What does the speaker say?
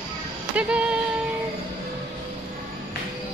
Ta-da!